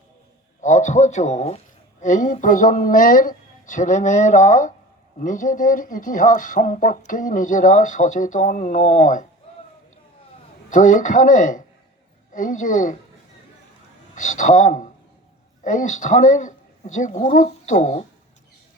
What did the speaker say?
অথচ এই প্রজন্মের ছেলেমেয়েরা নিজেদের ইতিহাস সম্পর্কেই নিজেরা সচেতন নয়। তো এখানে এই যে স্থান, এই স্থানের যে গুরুত্ব।